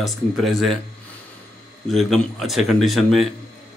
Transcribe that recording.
Asking price है, जो एकदम अच्छे कंडीशन में।